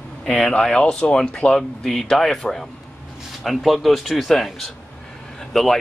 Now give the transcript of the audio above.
And I also unplugged the diaphragm. Unplug those two things. The light